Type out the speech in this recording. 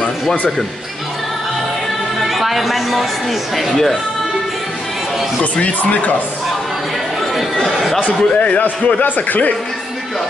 Man. 1 second. Fireman more sleeping. Yeah. Because we eat Snickers. That's a good, hey, that's good. That's a click.